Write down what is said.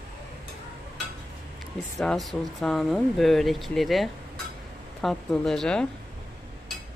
İsra Sultan'ın börekleri, tatlıları.